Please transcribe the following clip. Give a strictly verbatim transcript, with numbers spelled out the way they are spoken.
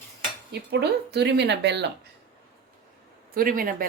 ఇప్పుడు తురిమిన బెల్లం, తురిమిన బెల్లం.